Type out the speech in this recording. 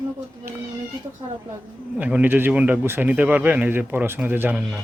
করতে পারি না, অনেকই তো খারাপ লাগে। এখন নিজের জীবনটা গুছিয়ে নিতে পারবেন এই যে পড়াশোনা যে জানেন না?